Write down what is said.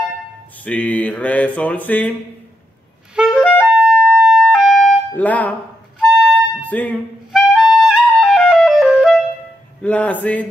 Si, re, sol, si. La, si. La, si,